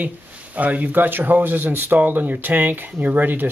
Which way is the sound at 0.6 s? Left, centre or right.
Right.